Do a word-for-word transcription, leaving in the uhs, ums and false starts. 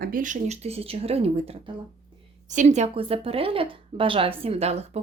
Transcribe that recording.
А більше ніж тисячу гривень витратила. Всім дякую за перегляд, бажаю всім вдалих покупок.